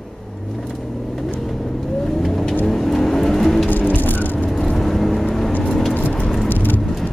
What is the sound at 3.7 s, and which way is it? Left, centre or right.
Vehicle, left.